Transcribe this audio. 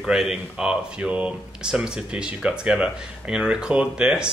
Grading of your summative piece you've got together. I'm going to record this.